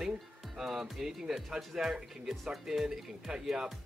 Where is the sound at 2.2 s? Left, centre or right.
Centre.